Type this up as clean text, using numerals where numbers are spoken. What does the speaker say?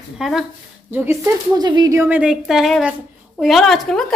है ना, जो कि सिर्फ मुझे वीडियो में देखता है। वैसे वो यार आजकल ना।